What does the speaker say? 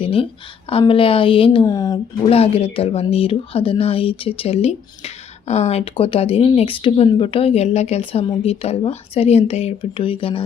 ಆಮೇಲೆ ಏನು ಹುಳ ಆಗಿರುತ್ತಲ್ವ ನೀರು, ಅದನ್ನು ಈಚೆ ಚೆಲ್ಲಿ ಇಟ್ಕೋತಾ ಇದ್ದೀನಿ. ನೆಕ್ಸ್ಟ್ ಬಂದ್ಬಿಟ್ಟು ಈಗ ಎಲ್ಲ ಕೆಲಸ ಮುಗೀತಲ್ವ, ಸರಿ ಅಂತ ಹೇಳ್ಬಿಟ್ಟು ಈಗ ನಾನು.